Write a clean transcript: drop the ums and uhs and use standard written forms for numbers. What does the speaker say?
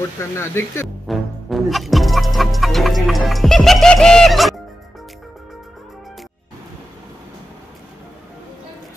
करना देखते।